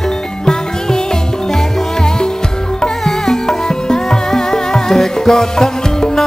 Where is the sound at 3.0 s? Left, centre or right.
Centre.